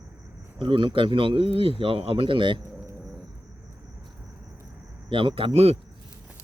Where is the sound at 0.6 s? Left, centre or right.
Right.